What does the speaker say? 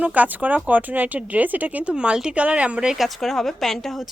কাজ করা কটনের একটা ড্রেস, এটা কিন্তু multi colour embroidery কাজ করা হবে। প্যান্টটা হচ্ছে।